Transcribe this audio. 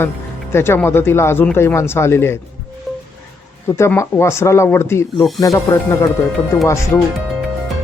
त्याच्या मदतीला अजून काही माणसं आलेली आहेत. तो त्या वासराला वरती लोटण्याचा प्रयत्न करतोय, पण ते वासरू.